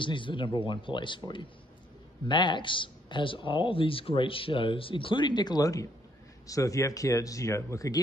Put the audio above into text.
Disney's the number one place for you. Max has all these great shows, including Nickelodeon. So if you have kids, you know, look again.